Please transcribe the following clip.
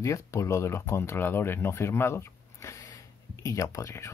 10 por lo de los controladores no firmados y ya podríais.